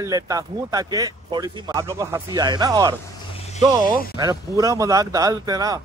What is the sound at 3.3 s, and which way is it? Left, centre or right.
Vehicle, centre.